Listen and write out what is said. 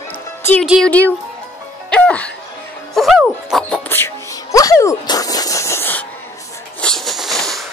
Do do do. Ugh. Woohoo! Woohoo!